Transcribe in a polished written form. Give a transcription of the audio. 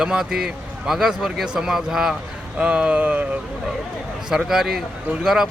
जमाती, मागासवर्गीय समाज हा सरकारी रोजगारा.